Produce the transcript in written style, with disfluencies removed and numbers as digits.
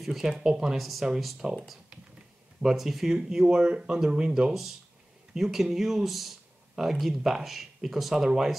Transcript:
You have OpenSSL installed. But if you are under Windows, you can use GitBash, because otherwise